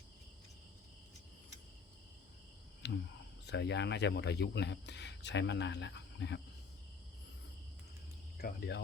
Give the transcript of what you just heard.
สายยางน่าจะหมดอายุนะครับ ใช้มานานแล้วนะครับ ก็เดี๋ยว